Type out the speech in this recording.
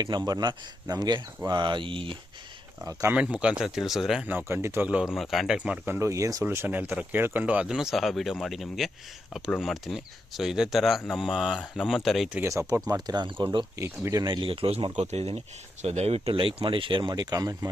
ನಂಬರ್ನ ನಮಗೆ ಈ ಕಾಮೆಂಟ್ ಮುಖಾಂತರ ತಿಳಿಸಿದ್ರೆ ನಾವು ಖಂಡಿತವಾಗ್ಲೂ ಅವ್ರನ್ನ ಕಾಂಟ್ಯಾಕ್ಟ್ ಮಾಡ್ಕೊಂಡು ಏನು ಸೊಲ್ಯೂಷನ್ ಹೇಳ್ತಾರೋ ಕೇಳ್ಕೊಂಡು ಅದನ್ನು ಸಹ ವೀಡಿಯೋ ಮಾಡಿ ನಿಮಗೆ ಅಪ್ಲೋಡ್ ಮಾಡ್ತೀನಿ. ಸೊ ಇದೇ ಥರ ನಮ್ಮಂಥ ರೈತರಿಗೆ ಸಪೋರ್ಟ್ ಮಾಡ್ತೀರಾ ಅಂದ್ಕೊಂಡು ಈ ವಿಡಿಯೋನ ಇಲ್ಲಿಗೆ ಕ್ಲೋಸ್ ಮಾಡ್ಕೋತಾ ಇದ್ದೀನಿ. ಸೊ ದಯವಿಟ್ಟು ಲೈಕ್ ಮಾಡಿ, ಶೇರ್ ಮಾಡಿ, ಕಾಮೆಂಟ್ ಮಾಡಿ.